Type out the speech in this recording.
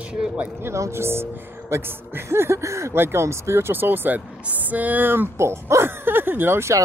Shit, like, you know, just like Spiritual Soul said, simple. You know, shout